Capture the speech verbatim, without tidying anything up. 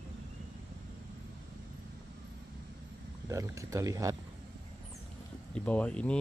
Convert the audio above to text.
Dan kita lihat di bawah ini.